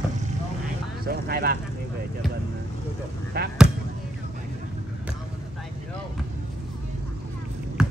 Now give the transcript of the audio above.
Số 2-3 đi về cho bên Pháp.